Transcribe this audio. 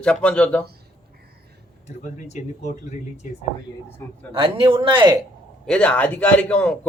చెప్పమని చూద్దాం. తిరుపతి నుంచి ఎన్ని కోట్లు రిలీజ్ చేశారు ఈ 5 సంవత్సరాలు? అన్నీ ఉన్నాయి. ఏది అధికారికం.